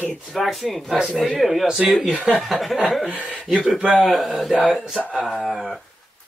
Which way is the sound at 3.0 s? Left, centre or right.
Right.